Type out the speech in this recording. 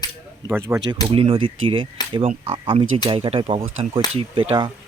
বজবজে হুগলি নদীর তীরে। এবং আমি যে জায়গাটায় অবস্থান করছি এটা।